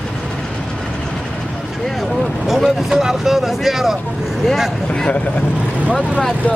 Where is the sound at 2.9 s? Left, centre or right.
Centre.